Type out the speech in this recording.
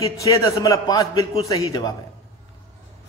कि 6.5 बिल्कुल सही जवाब है।